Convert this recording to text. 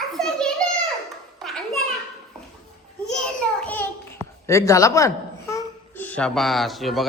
असं घे ना. थांब जरा. येलो एक. एक झाला पण. शाबास. हे बघा.